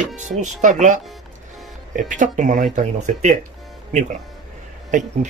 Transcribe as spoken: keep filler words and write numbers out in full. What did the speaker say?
そうしたら、えピタッとまな板に乗せて、見えるかな。はい。